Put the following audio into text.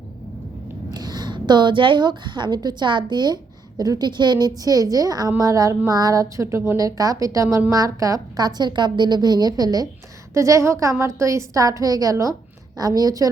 তো যাই হোক, আমি একটু চা দিয়ে রুটি খেয়ে নিচ্ছি। এই যে আমার আর মার আর ছোটো বোনের কাপ, এটা আমার মার কাপ, কাছের কাপ দিলে ভেঙে ফেলে। তো যাই হোক, আমার তো স্টার্ট হয়ে গেল, আমিও চলে।